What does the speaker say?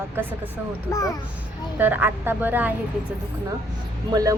कसं कसं होत होतं. तर आत्ता बरं आहे तिचं दुखणं. मलम.